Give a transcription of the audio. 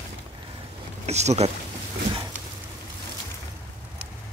It's still got.